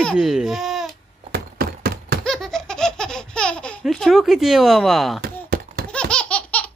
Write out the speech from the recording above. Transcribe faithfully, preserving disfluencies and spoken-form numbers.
کدی؟ چو کدی ماما؟